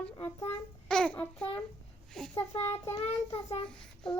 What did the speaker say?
Atam, atam, Mustafa Kemal Paşa.